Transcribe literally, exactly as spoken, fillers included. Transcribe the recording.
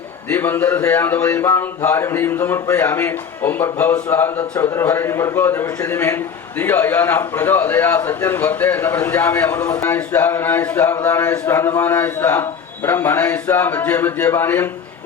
దీపం దర్శయామి. దీపానుద్ధార్యమణీం సమర్పయామి. ఓం భర్భవ స్వాహ తత్సవితుర్వరేణ్యం భర్గో దేవస్య ధీమహి ధియో యో నః ప్రచోదయాత్. సత్యం వర్తే న ప్రసంజామి. అమృతమస్నాయ స్వాహ, వనాయ స్వాహ, వదానాయ స్వాహ, నమానాయ స్వాహ, బ్రహ్మణాయ స్వాహ. మధ్యే మధ్యే పానీయం.